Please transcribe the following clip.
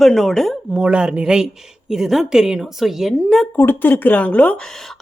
கார்பனோட molar நிறை இதுதான் தெரியணும். ஸோ என்ன கொடுத்துருக்குறாங்களோ.